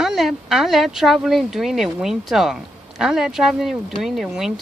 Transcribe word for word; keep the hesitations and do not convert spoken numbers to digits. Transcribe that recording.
I like I like traveling during the winter. I like traveling during the winter.